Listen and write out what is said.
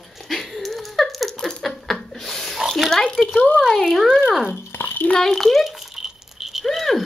You like the toy, huh? You like it? Huh?